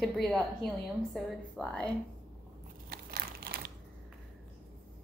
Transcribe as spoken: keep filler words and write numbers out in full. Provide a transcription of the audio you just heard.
Could breathe out helium so it would fly.